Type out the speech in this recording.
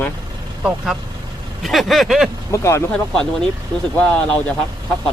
ตกครับ เมื่อก่อนไม่ค่อยพักผ่อนทุกวันนี้รู้สึกว่าเราจะพักผ่อน